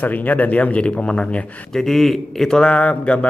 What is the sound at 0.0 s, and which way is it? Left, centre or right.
Speech, left.